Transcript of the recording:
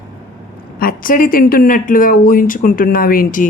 పచ్చడి తింటున్నట్లుగా ఊహించుకుంటున్నావేంటి?